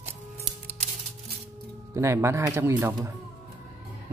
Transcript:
Cái này bán 200.000 đồng thôi.